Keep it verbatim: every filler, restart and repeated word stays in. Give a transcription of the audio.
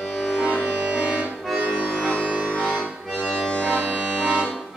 (no speech)